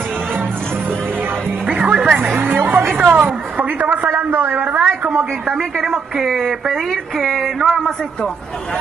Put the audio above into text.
Disculpen, y un poquito más hablando de verdad, es como que también queremos pedir que no hagan más esto.